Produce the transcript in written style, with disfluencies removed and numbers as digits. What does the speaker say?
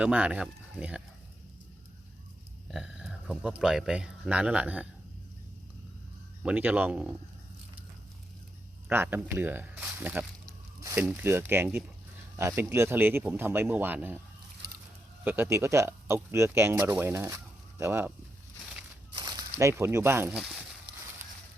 อะมากนะครับนี่ฮะ ผมก็ปล่อยไปนานแล้วล่ะนะฮะ วันนี้จะลอง ราดน้ำเกลือนะครับ เป็นเกลือแกงที่ เป็นเกลือทะเลที่ผมทำไว้เมื่อวานนะฮะ ปกติก็จะเอาเกลือแกงมาโรยนะฮะแต่ว่า ได้ผลอยู่บ้างนะครับ